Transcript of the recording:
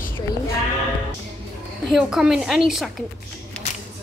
Strange. He'll come in any second.